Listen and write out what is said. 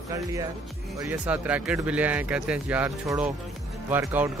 कर लिया है और ये साथ रैकेट भी ले आए हैं, कहते हैं यार छोड़ो वर्कआउट।